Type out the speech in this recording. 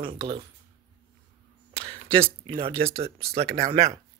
Glue. Just, you know, just to slick it down now.